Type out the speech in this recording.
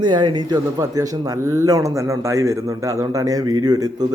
ഇന്ന് ഞാൻ എണീറ്റ് വന്നപ്പോൾ അത്യാവശ്യം നല്ലോണം തന്നെ ഉണ്ടായി വരുന്നുണ്ട്. അതുകൊണ്ടാണ് ഞാൻ വീഡിയോ എടുത്തത്.